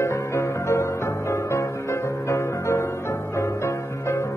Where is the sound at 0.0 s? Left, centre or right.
Left.